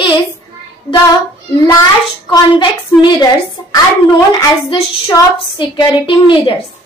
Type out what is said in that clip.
Is the large convex mirrors are known as the shop security mirrors.